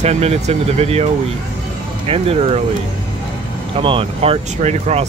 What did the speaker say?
10 minutes into the video, we ended early. Come on, heart straight across.